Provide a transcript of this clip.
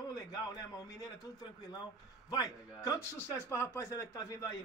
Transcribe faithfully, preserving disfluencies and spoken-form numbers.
Tão legal, né, mano? O mineiro é tudo tranquilão. Vai, Legal. Canta sucesso pra rapaziada que tá vindo aí.